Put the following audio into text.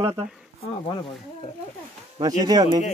ल त। भन भन। म सिधै भनिदिन्छु।